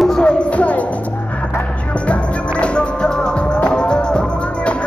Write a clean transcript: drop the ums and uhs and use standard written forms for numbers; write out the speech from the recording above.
Inside.